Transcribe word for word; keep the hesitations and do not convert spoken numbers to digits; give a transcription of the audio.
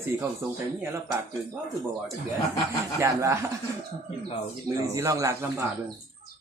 สี่เขาสงสัยเมียแล้วปากเกินบ่คือบ่เว้าจักเดือน ย่านว่า กินเขากิน มื้อนี้สิลองลักลำบากเบิ่ง